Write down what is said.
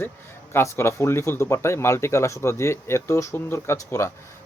কাজ করা, fully full দোপাট্টায় multi colour সুতা দিয়ে এত সুন্দর কাজ করা।